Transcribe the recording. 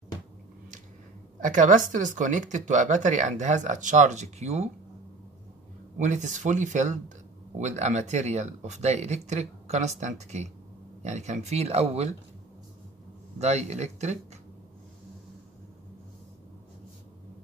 A capacitor is connected to a battery and has a charge Q when it is fully filled with a material of dielectric constant K. يعني كان في الأول dielectric.